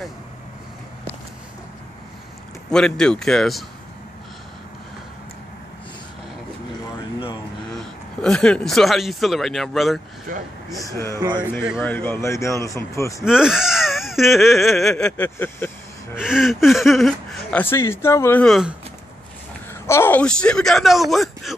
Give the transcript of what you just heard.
What it do, cuz? You already know, man. So how do you feeling right now, brother? Shit, like nigga ready to go lay down on some pussy. I see you stumbling, huh? Oh shit, we got another one.